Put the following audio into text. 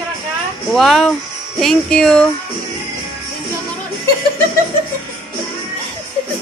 Wow, thank you.